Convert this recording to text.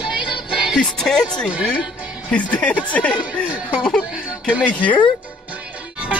He's dancing, dude. He's dancing. Can they hear?